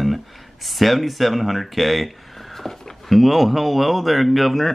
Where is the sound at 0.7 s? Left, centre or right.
Centre.